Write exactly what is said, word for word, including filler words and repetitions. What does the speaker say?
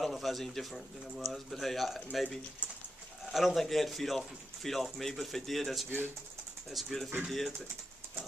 Don't know if I was any different than it was, but hey, I, maybe I don't think they had to feed off feed off me, but if they did, that's good. That's good if they did. But.